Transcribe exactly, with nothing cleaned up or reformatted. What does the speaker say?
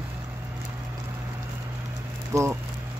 But.